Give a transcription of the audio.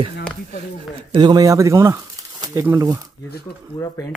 देखो मैं यहाँ पे दिखाऊँ ना, एक मिनट रुको। ये देखो पूरा पेंट।